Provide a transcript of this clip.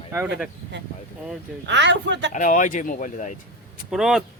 আর ওটা দেখ। আয় উপরে দেখ। আরে ওই যে মোবাইলে দাঁড়িয়েছে। পুরো।